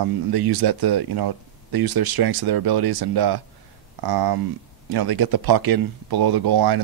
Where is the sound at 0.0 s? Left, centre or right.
Right.